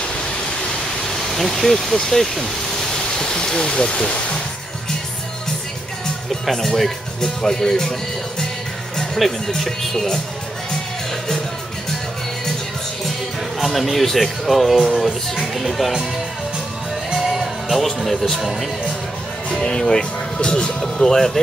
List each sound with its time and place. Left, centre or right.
1.0 s vehicle: centre
2.0 s speech: centre
6.4 s speech: centre
8.9 s speech: centre
13.6 s speech: centre
17.2 s music: centre
18.3 s speech: centre
19.6 s speech: centre
20.8 s speech: centre